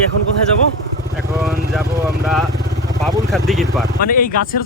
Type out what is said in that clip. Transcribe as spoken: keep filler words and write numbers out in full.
এখন কোথায় যাব? এখন যাব আমরা বাবুল খান দিঘির পাড়। মানে এই গাছের।